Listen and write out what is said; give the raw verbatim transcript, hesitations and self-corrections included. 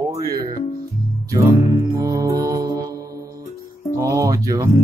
Oh, jemut, oh jemut.